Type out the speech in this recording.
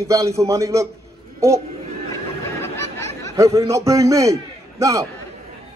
Value for money, look. Oh, hopefully not booing me. Now,